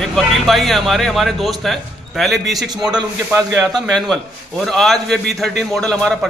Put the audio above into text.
एक वकील भाई हैं हमारे दोस्त हैं, पहले B6 model उनके पास गया था मैनुअल, और आज वे B13 model हमारा।